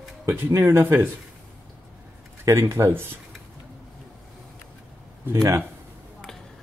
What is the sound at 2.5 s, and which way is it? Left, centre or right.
Speech, right.